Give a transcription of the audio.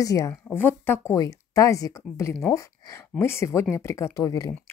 Друзья, вот такой тазик блинов мы сегодня приготовили.